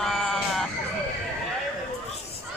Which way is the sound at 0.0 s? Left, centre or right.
Centre.